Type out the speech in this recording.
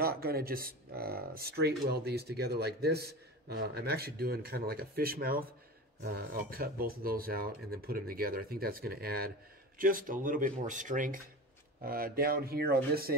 Not going to just straight weld these together like this. I'm actually doing kind of like a fish mouth. I'll cut both of those out and then put them together. I think that's going to add just a little bit more strength. Down here on this